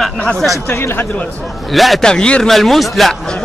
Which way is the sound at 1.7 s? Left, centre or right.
Centre.